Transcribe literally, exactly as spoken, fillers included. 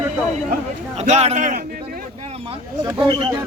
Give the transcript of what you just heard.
అదా.